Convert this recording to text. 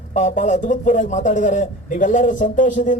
ಬಹಳ ಅದ್ಭುತಪೂರ್ವವಾಗಿ ಮಾತಾಡಿದ್ದಾರೆ. ನೀವೆಲ್ಲರೂ ಸಂತೋಷದಿಂದ.